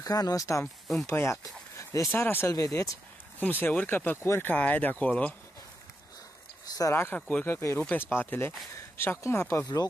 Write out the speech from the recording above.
Curcanul ăsta împăiat. De seara să-l vedeți cum se urcă pe curca aia de acolo. Săraca curcă că îi rupe spatele. Și acum pe vlog.